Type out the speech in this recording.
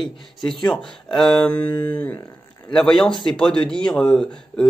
C'est sûr. La voyance, c'est pas de dire.